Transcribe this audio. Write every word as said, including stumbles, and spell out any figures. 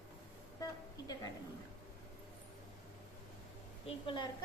இப்போ கிட்ட காட்டுங்கம்மா. ஈக்குவலாக இருக்கா?